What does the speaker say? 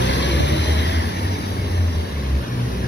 (no speech)